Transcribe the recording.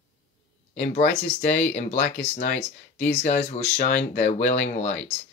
In brightest day, in blackest night, these guys will shine their willing light.